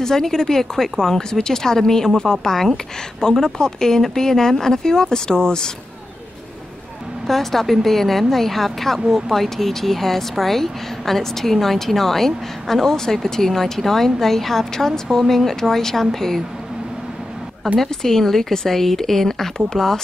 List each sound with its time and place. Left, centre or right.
0.0 s speech: centre
7.2 s a woman's voice: centre
17.8 s speech: centre